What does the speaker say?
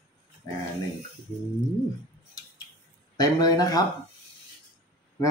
หนึ่ง เต็มเลยนะครับ